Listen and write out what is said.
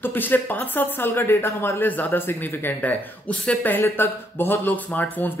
तो पिछले 5-7 साल का डेटा हमारे लिए ज्यादा सिग्निफिकेंट है। उससे पहले तक बहुत लोग स्मार्टफोन्स।